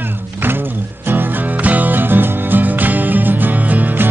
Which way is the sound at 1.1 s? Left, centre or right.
Right.